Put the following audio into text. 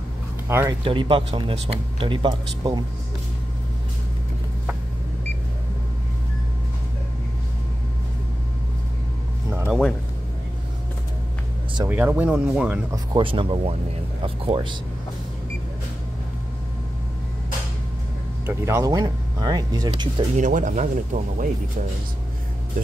All right, 30 bucks on this one. 30 bucks. Boom. Not a winner. So we got a win on one. Of course, number one, man. Of course. $30 winner. All right, these are 230. You know what? I'm not going to throw them away because there's